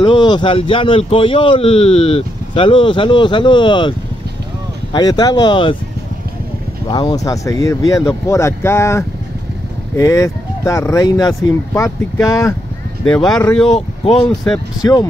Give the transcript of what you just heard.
Saludos al Llano El Coyol. Saludos, saludos, saludos. Ahí estamos. Vamos a seguir viendo por acá esta reina simpática de Barrio Concepción.